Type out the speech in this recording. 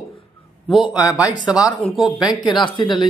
वो बाइक सवार उनको बैंक के रास्ते न ले।